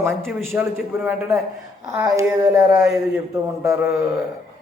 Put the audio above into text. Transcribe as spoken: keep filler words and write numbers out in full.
మంచి విషయాలు చెప్పిన వెంటనే ఏదో లేరా ఏదో చెప్తూ ఉంటారు.